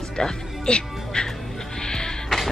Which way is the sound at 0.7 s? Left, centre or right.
Left.